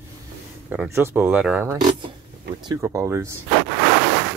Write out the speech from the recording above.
Got an adjustable leather armrest with two cup holders.